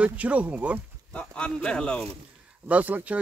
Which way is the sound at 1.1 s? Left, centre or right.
Centre.